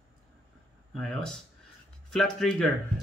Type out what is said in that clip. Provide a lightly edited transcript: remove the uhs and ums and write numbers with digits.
Ayos. Flat trigger.